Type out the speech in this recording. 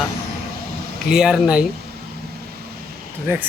Clear নাই। তো।